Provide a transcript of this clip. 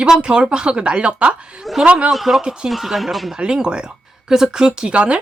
이번 겨울방학을 날렸다? 그러면 그렇게 긴 기간 여러분 날린 거예요. 그래서 그 기간을